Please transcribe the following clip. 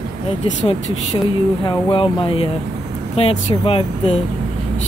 I just want to show you how well my plants survived the